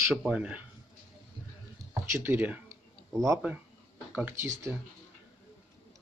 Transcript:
Шипами. 4 лапы когтистые.